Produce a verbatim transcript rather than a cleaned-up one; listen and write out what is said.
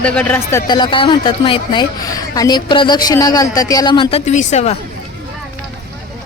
दगड रचतात, त्याला काय म्हणतात माहीत नाही. आणि एक प्रदक्षिणा घालतात, याला म्हणतात विसवा.